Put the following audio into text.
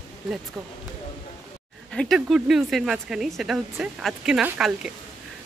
Let's go. একটা good নিউজের মাঝখানে, সেটা হচ্ছে আজকে না কালকে।